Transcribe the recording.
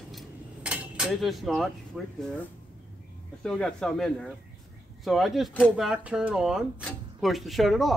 There's this notch right there. I still got some in there. So I just pull back, turn on, push to shut it off.